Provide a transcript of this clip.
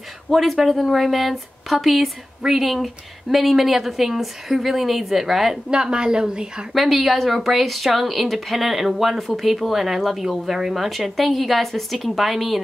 What is better than romance? Puppies, reading, many, many other things. Who really needs it, right? Not my lonely heart. Remember, you guys are all brave, strong, independent, and wonderful people, and I love you all very much. And thank you guys for sticking by me in